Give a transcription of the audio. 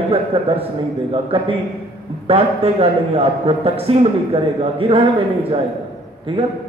का दर्स नहीं देगा, कभी बांटेगा नहीं आपको, तकसीम नहीं करेगा, गिरोह में नहीं जाएगा, ठीक है।